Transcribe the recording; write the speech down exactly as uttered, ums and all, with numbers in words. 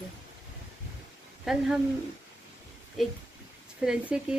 कल हम एक फ्रेंसी की।